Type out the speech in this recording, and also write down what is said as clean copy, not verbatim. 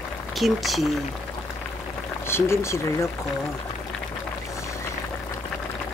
김치, 신김치를 넣고.